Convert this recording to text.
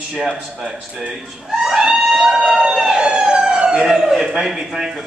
Shapps backstage. It made me think of